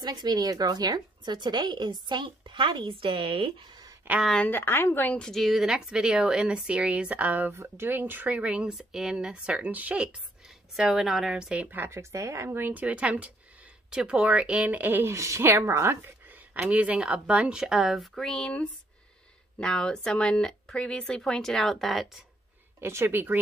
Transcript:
Mixed Media Girl here. So today is St. Paddy's Day, and I'm going to do the next video in the series of doing tree rings in certain shapes. So in honor of St. Patrick's Day, I'm going to attempt to pour in a shamrock. I'm using a bunch of greens. Now, someone previously pointed out that it should be green.